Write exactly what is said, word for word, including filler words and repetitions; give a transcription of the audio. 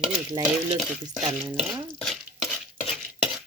మీకు లైవ్లో చూపిస్తాను నేను.